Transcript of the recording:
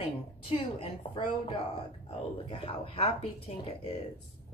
To and fro dog. Oh, look at how happy Tinka is.